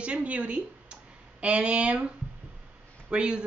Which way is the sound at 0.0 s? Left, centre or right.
Right.